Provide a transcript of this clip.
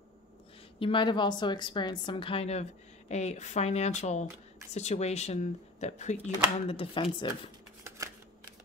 You might have also experienced some kind of a financial situation that put you on the defensive.